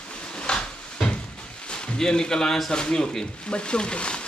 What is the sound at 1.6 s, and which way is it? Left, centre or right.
Speech, left.